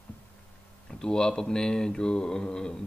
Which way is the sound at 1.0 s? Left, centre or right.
Centre.